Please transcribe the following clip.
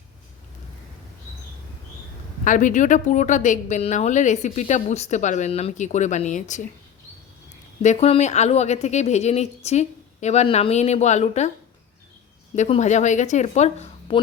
আর ভিডিওটা পুরোটা দেখবেন, না হলে রেসিপিটা বুঝতে পারবেন না আমি কী করে বানিয়েছি। দেখুন, আমি আলু আগে থেকেই ভেজে নিচ্ছি, এবার নামিয়ে নেব আলুটা। দেখুন ভাজা হয়ে গেছে। এরপর।